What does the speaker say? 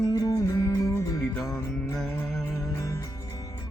눈물 흘리던 날.